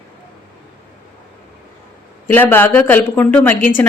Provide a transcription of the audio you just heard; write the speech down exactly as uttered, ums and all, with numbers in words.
ఇలా బాగా కలుపుకుంటూ మగ్గించిన.